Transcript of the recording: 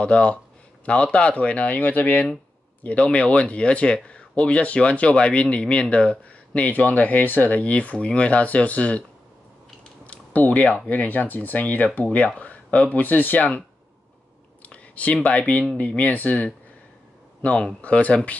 的哦。然后大腿呢，因为这边也都没有问题，而且我比较喜欢旧白兵里面的内装的黑色的衣服，因为它就是布料，有点像紧身衣的布料，而不是像新白兵里面是那种合成皮。